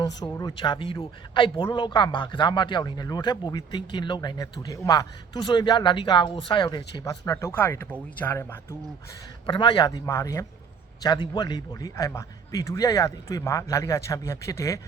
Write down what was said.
ဆိုတို့ဂျာဗီတို့အဲ့ဘောလုံးလောကမှာကစားသမားတယောက်အနေနဲ့လိုထက်ပိုပြီး thinking လုပ်နိုင်တဲ့သူတွေ။ဥပမာသူဆိုရင်ဗျာလာလီဂါကိုစရောက်တဲ့အချိန်ဘာစီလိုနာဒုက္ခတွေတပုံကြီးကြားထဲမှာသူပထမရာသီမှာရင်ရာသီဝက်လေးပေါ့လေအဲ့မှာပြီးဒုတိယရာသီအတွင်းမှာလာလီဂါချန်ပီယံဖြစ်တယ်။